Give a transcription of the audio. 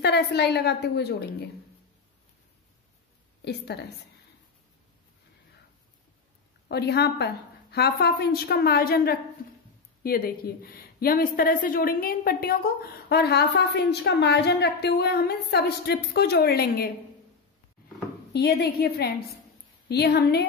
तरह सिलाई लगाते हुए जोड़ेंगे इस तरह से। और यहाँ पर half half inch का मार्जिन रख, ये देखिए, ये हम इस तरह से जोड़ेंगे इन पट्टियों को और half half inch का मार्जिन रखते हुए हम इन सब स्ट्रिप्स को जोड़ लेंगे। ये देखिए फ्रेंड्स, ये हमने